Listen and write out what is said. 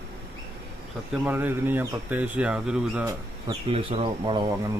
സത്യം പറഞ്ഞാൽ ഇതിന് ഞാൻ പ്രത്യേകിച്ച് യാതൊരുവിധ ഫെർട്ടിലൈസറോ വളമോ അങ്ങനെ.